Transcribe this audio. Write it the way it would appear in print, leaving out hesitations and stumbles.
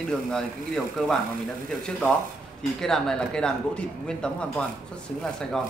Cái điều cơ bản mà mình đã giới thiệu trước đó. Thì cây đàn này là cây đàn gỗ thịt nguyên tấm hoàn toàn, xuất xứ là Sài Gòn.